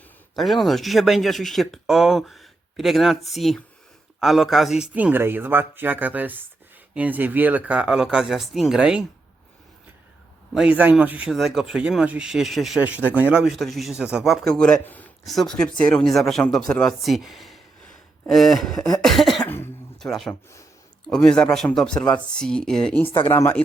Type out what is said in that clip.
Także no cóż, dzisiaj będzie oczywiście o pielęgnacji alokazji Stingray. Zobaczcie, jaka to jest mniej więcej wielka alokazja Stingray. No i zanim oczywiście do tego przejdziemy, oczywiście jeszcze tego nie robisz, to oczywiście zostaw łapkę w górę, subskrypcję, również zapraszam do obserwacji. Przepraszam. Również zapraszam do obserwacji Instagrama i